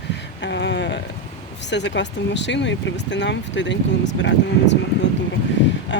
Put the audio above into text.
Все закласти в машину і привезти нам в той день, коли ми збиратимемо цю макулатуру.